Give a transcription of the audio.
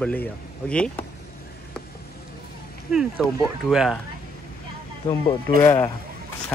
Beli ya. Oke. Tumpuk dua. Tumpuk dua.